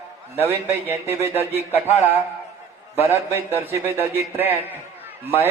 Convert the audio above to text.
Navinbhai Jayantibhai Darji Kathala, Bharatbhai Darsibhai Darji Trent.